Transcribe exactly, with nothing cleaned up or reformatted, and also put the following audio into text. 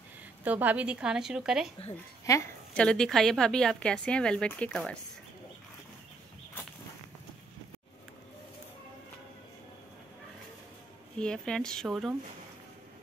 तो भाभी दिखाना शुरू करें? हैं, चलो दिखाइए भाभी आप कैसे हैं वेलवेट के कवर्स। ये फ्रेंड्स शोरूम।